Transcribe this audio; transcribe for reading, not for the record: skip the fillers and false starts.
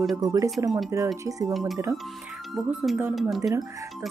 ଗୋଟେ ଘୋଗଡ଼େଶ୍ୱର ମନ୍ଦିର ଅଛି, ଶିବ ମନ୍ଦିର, ବହୁତ ସୁନ୍ଦର ମନ୍ଦିର। ତ।